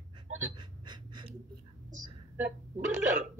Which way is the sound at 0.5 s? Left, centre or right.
Centre.